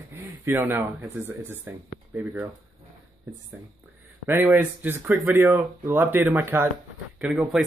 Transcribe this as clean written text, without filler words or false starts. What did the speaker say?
If you don't know, it's his thing. Baby girl. It's his thing. But anyways, just a quick video, little update on my cut. Gonna go play.